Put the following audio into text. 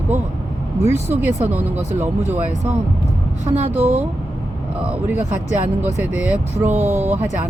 물 속에서 노는 것을 너무 좋아해서 하나도 우리가 갖지 않은 것에 대해 부러워하지.